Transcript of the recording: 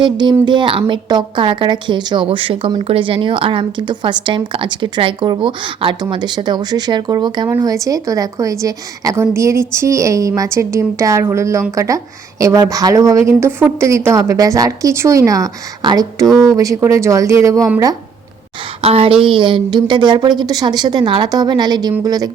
ডিম দিয়ে আমের টক কারা কারা খেয়েছো অবশ্যই কমেন্ট করে জানিও। আর আমি কিন্তু ফার্স্ট টাইম আজকে ট্রাই করব, আর তোমাদের সাথে অবশ্যই শেয়ার করব কেমন হয়েছে। তো দেখো এই যে এখন দিয়ে দিচ্ছি এই মাছের ডিমটা আর হলুদ লঙ্কাটা। এবার ভালোভাবে কিন্তু ফুটতে দিতে হবে, ব্যাস আর কিছুই না। আর একটু বেশি করে জল দিয়ে দেবো আমরা। আর এই ডিমটা দেওয়ার পরে কিন্তু সাথে সাথে নাড়াতে হবে, নাহলে ডিমগুলো দেখবে।